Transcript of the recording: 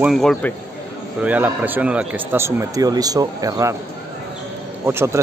Buen golpe, pero ya la presión a la que está sometido le hizo errar. 8-3.